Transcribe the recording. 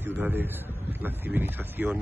Ciudades, la civilización.